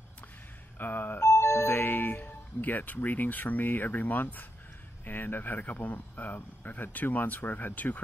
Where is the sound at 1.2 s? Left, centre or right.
Left.